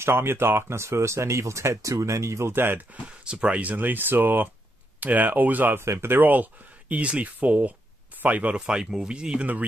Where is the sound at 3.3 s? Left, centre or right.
Right.